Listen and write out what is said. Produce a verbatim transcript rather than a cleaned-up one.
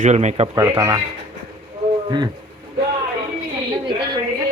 Usual makeup करताना.